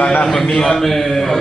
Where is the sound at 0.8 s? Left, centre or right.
Centre.